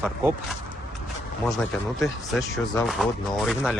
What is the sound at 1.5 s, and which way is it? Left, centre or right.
Speech, centre.